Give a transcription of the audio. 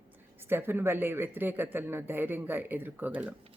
Stephen వల్లే వ్యతిరేకతలను ధైర్యంగా ఎదుర్కోగలం.